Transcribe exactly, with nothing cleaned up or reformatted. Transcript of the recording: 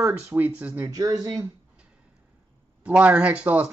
Sweets is New Jersey. Flyer Hextall is